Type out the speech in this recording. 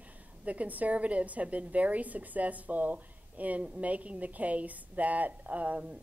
The conservatives have been very successful in making the case that